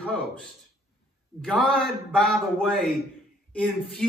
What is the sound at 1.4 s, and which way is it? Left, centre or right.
A man's voice, centre.